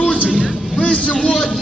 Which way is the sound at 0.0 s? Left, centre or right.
Left.